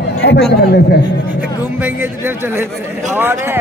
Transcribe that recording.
সবাইকে বললেছে। ঘুম ভেঙে চলে এসেছে।